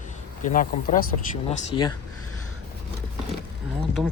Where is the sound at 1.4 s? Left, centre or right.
Centre.